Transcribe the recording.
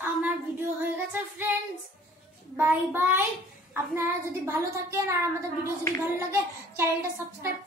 আমার ভিডিও হয়ে গেছে friends, bye bye. আপনারা যদি ভালো থাকেন আর আমাদের ভিডিও যদি ভালো লাগে চ্যানেলটা সাবস্ক্রাইব।